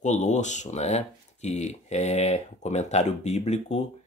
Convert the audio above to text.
Colosso, né? Que é o comentário bíblico.